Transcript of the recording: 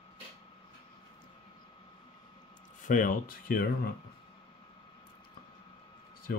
Failed here. Still.